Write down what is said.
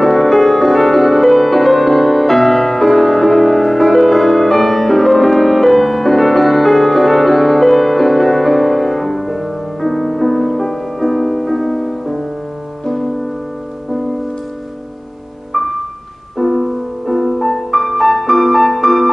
(no speech)